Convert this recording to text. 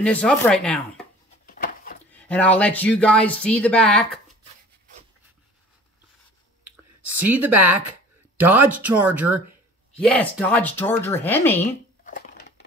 This up right now. And I'll let you guys see the back. See the back. Dodge Charger. Yes, Dodge Charger Hemi.